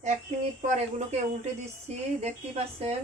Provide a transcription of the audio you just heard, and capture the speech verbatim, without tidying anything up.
এক মিনিট পর এগুলোকে উল্টে দিচ্ছি, দেখতেই পাচ্ছেন।